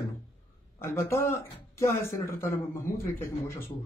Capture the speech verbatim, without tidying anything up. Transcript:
البتہ کیا ہے سینیٹر تانا محمود رے کیا کہ موش اسور۔